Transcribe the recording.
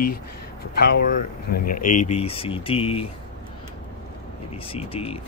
for power, and then your A, B, C, D, A, B, C, D.